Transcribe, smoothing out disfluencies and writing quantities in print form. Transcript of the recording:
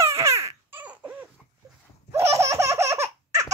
(no speech)